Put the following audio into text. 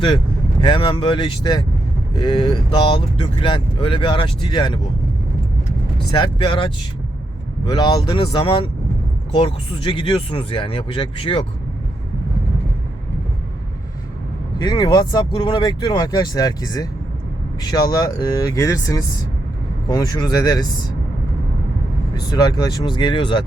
Hemen böyle işte dağılıp dökülen öyle bir araç değil yani bu. Sert bir araç. Böyle aldığınız zaman korkusuzca gidiyorsunuz yani. Yapacak bir şey yok. Dediğim gibi WhatsApp grubuna bekliyorum arkadaşlar herkesi. İnşallah gelirsiniz. Konuşuruz ederiz. Bir sürü arkadaşımız geliyor zaten.